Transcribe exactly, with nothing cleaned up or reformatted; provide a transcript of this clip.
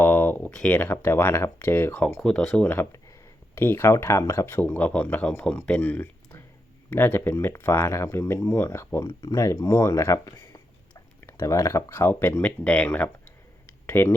โอเคนะครับ แต่ว่านะครับเจอของคู่ต่อสู้นะครับ ที่เขาทำนะครับสูงกว่าผมนะครับ ผมเป็น น่าจะเป็นเม็ดฟ้านะครับ หรือเม็ดม่วงนะครับผมน่าจะม่วงนะครับ แต่ว่านะครับเขาเป็นเม็ดแดงนะครับ เทรน